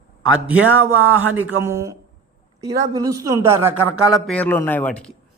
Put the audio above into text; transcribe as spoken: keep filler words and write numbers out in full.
అధ్యావాహనికము, ఇలా పిలుస్తుంటారు. రకరకాల పేర్లు ఉన్నాయి వాటికి.